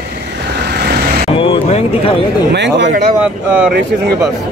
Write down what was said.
मयंक दिखाएगा मयंक वहाँ खड़ा है वहाँ रेलवे स्टेशन के पास।